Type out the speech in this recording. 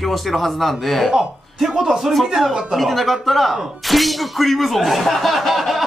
響してるはずなんで。あ、ってことはそれ見てなかったら、キングクリムゾンです。